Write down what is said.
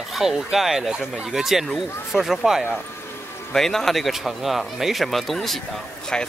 后盖的这么一个建筑物。说实话呀，维纳这个城啊，没什么东西啊，拍。